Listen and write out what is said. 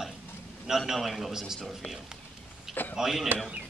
Not knowing what was in store for you. All you knew